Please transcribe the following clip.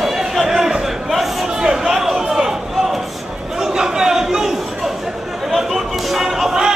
Blijf boksen, blijf boksen. En dan doorcombineren af.